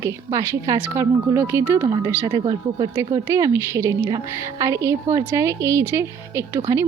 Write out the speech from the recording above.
বাসি কাজকর্মগুলো কিন্তু তোমাদের সাথে গল্প করতে করতেই আমি সেরে নিলাম। আর এ পর্যায়ে এই যে একটুখানি।